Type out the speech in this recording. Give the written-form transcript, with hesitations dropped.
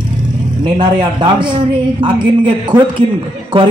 Nena reya dance akin ge khud kin.